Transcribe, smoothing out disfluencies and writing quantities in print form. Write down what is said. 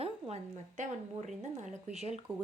ಮತ್ತೆ ಒಂದು 3ರಿಂದ 4 ವಿಷಲ್.